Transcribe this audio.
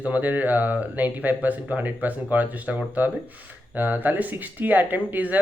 তোমাদের 95% to 100% করার চেষ্টা করতে হবে। তাহলে 60 অ্যাটেম্পট is.